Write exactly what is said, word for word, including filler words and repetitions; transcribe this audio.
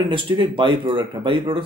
Industry का एक by product है। By product.